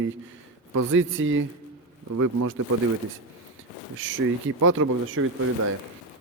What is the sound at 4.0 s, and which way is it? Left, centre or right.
Speech, right.